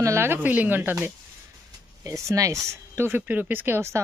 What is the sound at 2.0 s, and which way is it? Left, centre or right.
Speech, right.